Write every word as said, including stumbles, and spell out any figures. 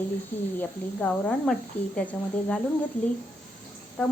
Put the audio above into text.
ही आपली गावरान मटकी त्याच्यामध्ये घालून घेतली. तर.